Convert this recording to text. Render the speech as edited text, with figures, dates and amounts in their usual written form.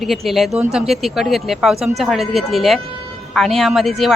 घेतलेले आहे, 2 चमचे तिखट घेतले, पाव चमचा हळद घेतलेली आहे आणि यामध्ये जे.